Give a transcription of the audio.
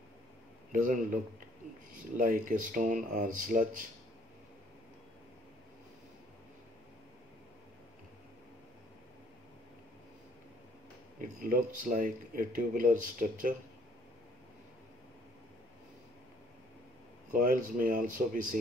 Doesn't look like a stone or sludge. It looks like a tubular structure. Coils may also be seen.